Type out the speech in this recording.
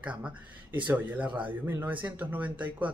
Cama y se oye la radio 1994.